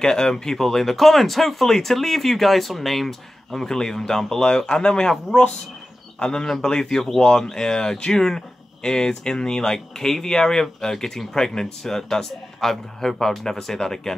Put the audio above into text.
Get people in the comments, hopefully, to leave you guys some names, and we can leave them down below. And then we have Russ, and then I believe the other one, June, is in the like cavey area, getting pregnant. I hope I'd never say that again.